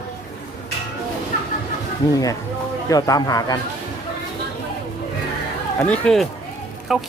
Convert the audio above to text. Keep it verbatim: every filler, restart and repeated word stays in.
นี่ไงที่เราตามหากัน อันนี้คือข้าว